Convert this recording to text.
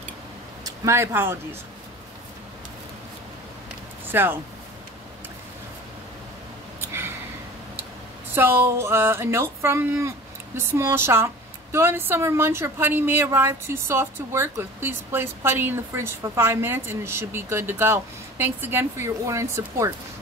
My apologies. So, a note from the small shop. During the summer months, your putty may arrive too soft to work with. Please place putty in the fridge for 5 minutes and it should be good to go. Thanks again for your order and support.